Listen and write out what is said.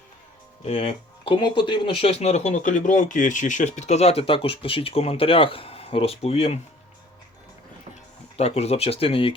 Кому потрібно щось на рахунок калібровки чи щось підказати, також пишіть в коментарях, розповім. Також запчастини, які.